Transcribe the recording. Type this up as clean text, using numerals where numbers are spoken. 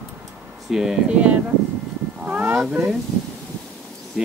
Cierra. Cierra. Abres.